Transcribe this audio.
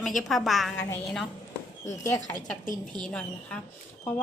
มาเย็บผ้าบางอะไรอย่างเงี้ยเนาะคือแก้ไขจากตีนผีหน่อยนะคะ เพราะว่า